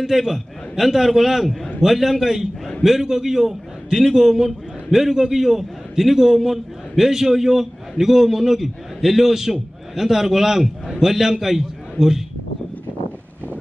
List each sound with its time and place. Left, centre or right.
0.2 s a man's voice: centre
5.4 s a man's voice: centre